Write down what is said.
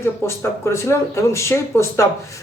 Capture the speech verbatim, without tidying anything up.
প্রস্তাব করেছিলেন এবং সেই প্রস্তাব।